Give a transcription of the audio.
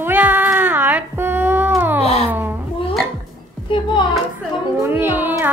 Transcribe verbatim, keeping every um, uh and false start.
뭐야, 알고. 뭐야? 대박. 뭐니?